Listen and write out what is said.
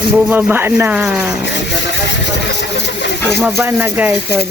Bumaba na. Bumaba na, guys. So,